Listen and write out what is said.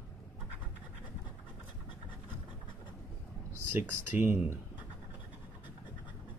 16.